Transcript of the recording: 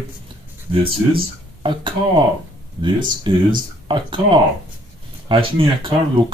This is a car. This is a car. هاي شنو هي؟ Car لو.